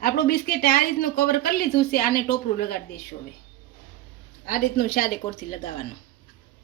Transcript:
આપણું બિસ્કિટ આ રીતનું કવર કરી લીધું છે. આને ટોપરું લગાડી દઈશું હવે. આ રીતનું ચારે કોરથી લગાવવાનું.